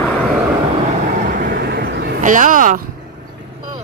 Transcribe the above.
ฮัลโหล